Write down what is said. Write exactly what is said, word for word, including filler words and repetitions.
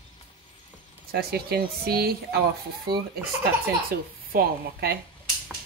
So as you can see, our fufu is starting to form, okay?